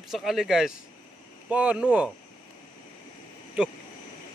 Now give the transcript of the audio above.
Sekali, guys. Penuh. Tuh.